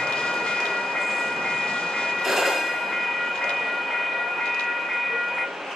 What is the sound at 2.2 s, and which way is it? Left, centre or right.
Train, centre.